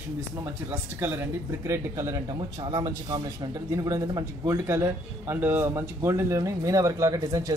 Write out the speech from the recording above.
తీసుకున్నాం. మంచి rust colour అండి, brick red colour అంటాము. చాలా మంచి కాంబినేషన్ అంటారు. దీని కూడా ఏంటంటే మంచి gold colour and మంచి గోల్డ్ లోని మీనా వర్క్ లాగా డిజైన్.